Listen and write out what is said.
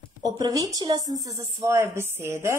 Opravičila sem se za svoje besede.